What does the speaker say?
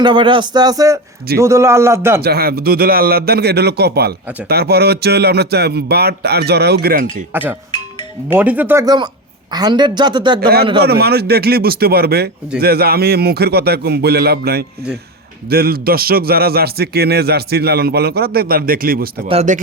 রাস্তা আছে, দুধ হলো আল্লাহর দান। হ্যাঁ, দুধ হলো আল্লাহর দান, এটা হলো কপাল। আচ্ছা। তারপরে হচ্ছে হলো আপনার বাট আর জরাও গ্যারান্টি। আচ্ছা, বডিতে তো একদম 100 জাতে তো একদম 100 হবে। মানুষ দেখলেই বুঝতে পারবে যে আমি মুখের কথা বলে লাভ নাই। যে দর্শক যারা জার্সি কেনে, জার্সি লালন পালন করে, তার দেখলেই বুঝতে পারবে। তারা।